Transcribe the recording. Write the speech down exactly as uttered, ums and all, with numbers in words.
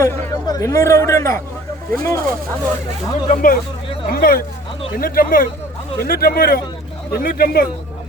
എണ്ണൂറ് രൂപ കൂട്ടിയുണ്ടോ? എണ്ണൂറ് രൂപ, എണ്ണൂറ്റമ്പത്, അമ്പത്, എണ്ണൂറ്റമ്പത്, എണ്ണൂറ്റമ്പത് രൂപ, എണ്ണൂറ്റമ്പത്.